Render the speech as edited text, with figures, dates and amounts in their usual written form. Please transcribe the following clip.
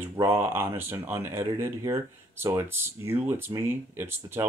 Raw, honest, and unedited here. So it's you, it's me, it's the